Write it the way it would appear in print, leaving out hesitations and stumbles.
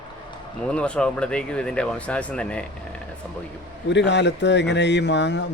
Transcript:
3 വർഷമാകുമ്പോഴത്തേക്കും ഇതിന്റെ വംശനാശം തന്നെ സംഭവിക്കും. ഒരു കാലത്ത് ഇങ്ങനെ ഈ മാങ്ങ.